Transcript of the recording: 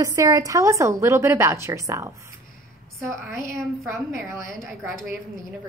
Sarah, tell us a little bit about yourself. So I am from Maryland. I graduated from the University